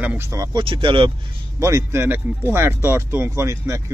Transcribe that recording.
Lemostam a kocsit előbb. Van itt nekünk pohártartónk, van itt nekünk